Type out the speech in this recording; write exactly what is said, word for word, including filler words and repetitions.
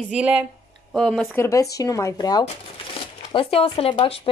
Zile mă scârbesc și nu mai vreau. Astea o să le bag și pe